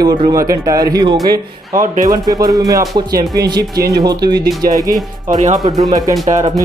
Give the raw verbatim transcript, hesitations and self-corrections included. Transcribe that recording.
वो Drew McIntyre ही होंगे। और day one pay per view में आपको चैंपियनशिप चेंज होती हुई दिख जाएगी और यहाँ पर ड्रू मैकेंटायर अपनी।